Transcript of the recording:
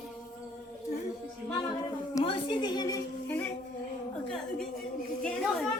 মসজিদ এখানে।